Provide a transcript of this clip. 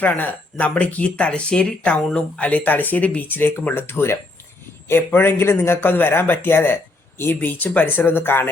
ആണ് നമ്മുടെ ഈ തലശ്ശേരി ടൗണിലും അല്ലെങ്കിൽ തലശ്ശേരി ബീച്ചിലേക്കുമുള്ള ദൂരം. എപ്പോഴെങ്കിലും നിങ്ങൾക്കൊന്ന് വരാൻ പറ്റിയാൽ ഈ ബീച്ചും പരിസരവും ഒന്ന് കാണാം.